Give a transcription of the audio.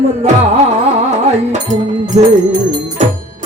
রায় কুঞ্জে।